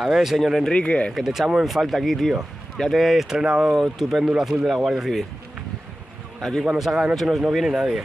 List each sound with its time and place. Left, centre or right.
0.0 s speech: centre
0.7 s speech: centre
1.1 s speech: centre
6.6 s speech: centre